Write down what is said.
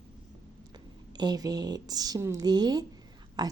Evet, şimdi.